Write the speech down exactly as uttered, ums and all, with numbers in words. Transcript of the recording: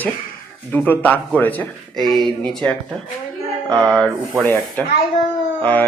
দুটো তাক করেছে, এই নিচে একটা আর উপরে একটা। আর।